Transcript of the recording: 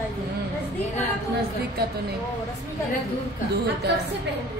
नजदीक का तो नहीं, मेरा दूर का। दूर का। कब से पहन रहे?